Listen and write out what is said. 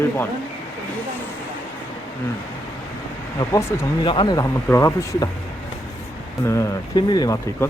1번. 버스 정류장 안에도 한번 들어가 봅시다. 는 패밀리마트 있거든.